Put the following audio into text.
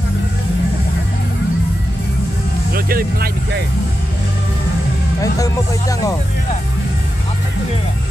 រសជាតិដូចប្លែកពីគេ ហើយធ្វើមុខអីចឹងហ៎?